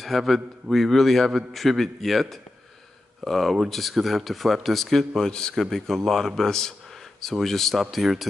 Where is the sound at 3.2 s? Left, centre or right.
Centre.